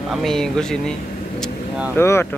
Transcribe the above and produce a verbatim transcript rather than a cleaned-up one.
Pak Minggu sini. Iya. Aduh, aduh.